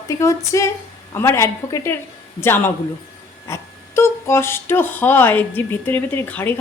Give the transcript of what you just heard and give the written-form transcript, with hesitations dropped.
থেকে হচ্ছে আমার অ্যাডভোকেটের জামাগুলো এত কষ্ট হয় যে ভেতরে ভেতরে ঘাড়ে।